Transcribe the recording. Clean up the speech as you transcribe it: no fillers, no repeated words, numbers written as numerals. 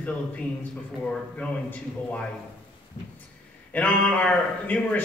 Philippines before going to Hawaii. And on our numerous